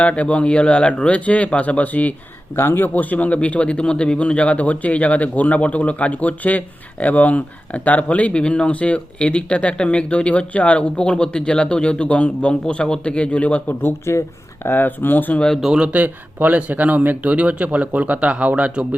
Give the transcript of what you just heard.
এবং yellow alert রয়েছে। পাশাপাশি গাঙ্গেয় পশ্চিমবঙ্গে বৃষ্টিপাত ইতিমধ্যে বিভিন্ন জায়গাতে হচ্ছে। এই জায়গাতে ঘূর্ণাবর্তগুলো কাজ করছে এবং তার ফলেই বিভিন্ন অংশে এই দিকটাতে একটা মেঘ তৈরি হচ্ছে। আর উপকূলবর্তী জেলাতেও যেহেতু বঙ্গোপসাগর থেকে জলীয় বাষ্প ঢুকছে মৌসুমী বায়ুর দৌলতে, ফলে সেখানেও মেঘ তৈরি হচ্ছে। ফলে কলকাতা, হাওড়া, 24।